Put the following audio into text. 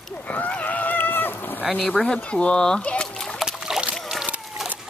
Our neighborhood pool.